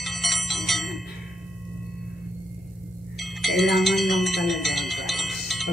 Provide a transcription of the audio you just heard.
Ayan. Kailangan lang talaga, guys.